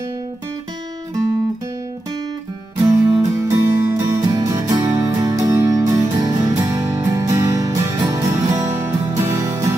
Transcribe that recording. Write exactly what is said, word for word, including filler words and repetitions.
(no speech)